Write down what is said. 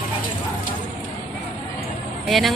Ayan ang